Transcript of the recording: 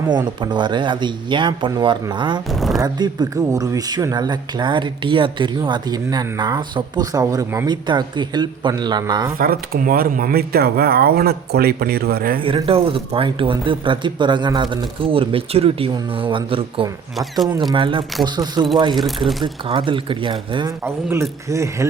ஒன்று பண்ணுவார். அது ஏன் பண்ணுவார்னா, பிரதீப்புக்கு ஒரு விஷயம் நல்லா கிளாரிட்டியாக தெரியும். அது என்னன்னா, சப்போஸ் அவர் மமிதாக்கு ஹெல்ப் பண்ணலன்னா சரத்குமார் மமிதாவை ஆவண கொலை பண்ணிடுவார். இரண்டாவது பாயிண்ட் வந்து பிரதீப் ரங்கநாதனுக்கு ஒரு மெச்சூரிட்டி ஒன்று வந்திருக்கும். மற்றவங்க மேலே பொசசிவாக இருக்கிறது காதல் கிடையாது. அவங்களுக்கு ஹெல்ப்.